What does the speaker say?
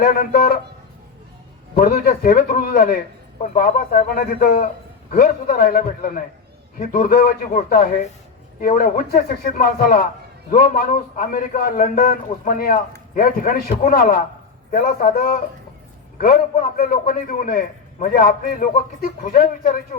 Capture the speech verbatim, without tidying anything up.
आल्यानंतर बडदूच्या सेवेत रुजू झाले, पण बाबासाहेबांना तिथं घर सुद्धा राहायला भेटलं नाही. ही दुर्दैवाची गोष्ट आहे की एवढ्या उच्च शिक्षित माणसाला, जो माणूस अमेरिका, लंडन, उस्मानिया या ठिकाणी शिकून आला, त्याला साधं घर पण आपल्या लोकांनी देऊ नये, म्हणजे आपली लोक किती खुजा विचारायची.